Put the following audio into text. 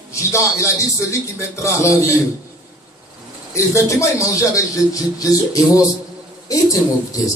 Judas, il a dit celui qui mettra. Love you. Et effectivement, il mangeait avec Jésus. He was eating with Jesus.